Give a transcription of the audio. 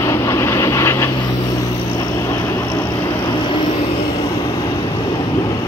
(no speech)